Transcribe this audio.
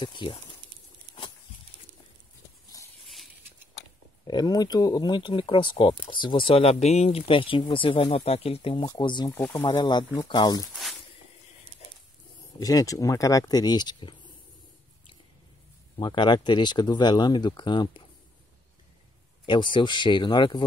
Aqui, ó. É muito, muito microscópico. Se você olhar bem de pertinho, você vai notar que ele tem uma corzinha um pouco amarelada no caule. Gente, uma característica do velame do campo é o seu cheiro. Na hora que